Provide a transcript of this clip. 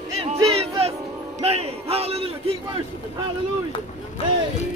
In Jesus' name. Hallelujah. Keep worshiping. Hallelujah. Hey.